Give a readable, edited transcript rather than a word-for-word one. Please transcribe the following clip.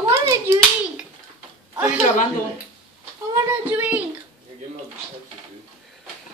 Want a drink. Estoy grabando. I want a drink. Yeah, give him a Pepsi, dude.